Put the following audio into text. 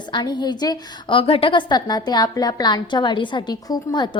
आणि हे जे घटक असतात ना, ते आपल्या प्लांटच्या वाढीसाठी खूप महत्त्व.